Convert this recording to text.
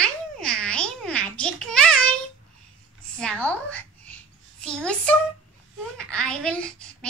9, 9, magic 9. So, see you soon. I will make.